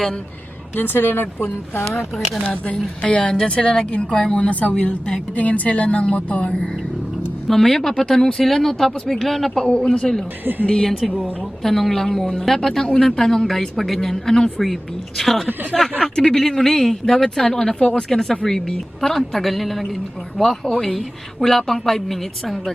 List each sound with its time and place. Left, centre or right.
0.8 s speech: left
2.1 s a woman's voice: centre
3.0 s a woman's voice: left
4.4 s a woman's voice: left
6.0 s a woman's voice: left
7.4 s a woman's voice: centre
9.6 s a woman's voice: centre
11.6 s a woman's voice: centre
16.0 s a woman's voice: left
16.3 s a woman's voice: centre